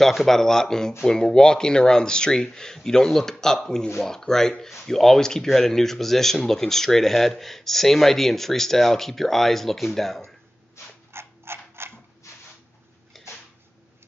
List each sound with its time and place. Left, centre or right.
0.0 s speech: centre
11.1 s mechanisms: right
13.1 s a sound: centre